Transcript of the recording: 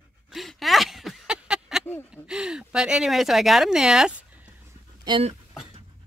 But anyway, so I got him this. And